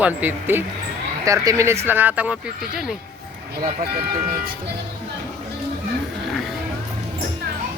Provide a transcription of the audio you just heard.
150? 30 minutes lang ata 150 dyan eh. Wala pa 30 minutes to.